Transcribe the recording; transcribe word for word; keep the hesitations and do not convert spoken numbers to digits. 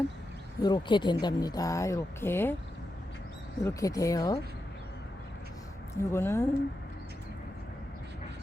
요렇게 된답니다. 요렇게 요렇게 돼요. 요거는.